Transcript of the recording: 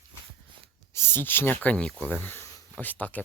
Січня канікули. Ось так я.